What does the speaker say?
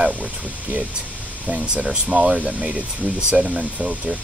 Which would get things that are smaller that made it through the sediment filter.